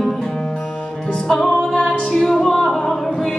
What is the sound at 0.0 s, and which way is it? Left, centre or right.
Music, centre.